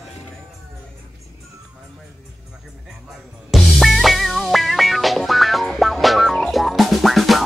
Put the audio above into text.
(no speech)